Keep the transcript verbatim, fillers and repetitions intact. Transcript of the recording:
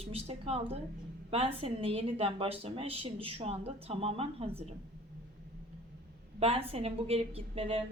Geçmişte kaldı. Ben seninle yeniden başlamaya şimdi şu anda tamamen hazırım. Ben senin bu gelip gitmelerinden